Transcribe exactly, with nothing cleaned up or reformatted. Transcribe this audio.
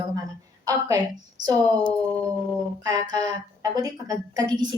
Mama. Okay. So, ka, ka, tawag dito, kagigising.